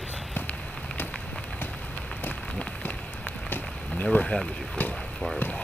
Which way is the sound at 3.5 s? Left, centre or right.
Left.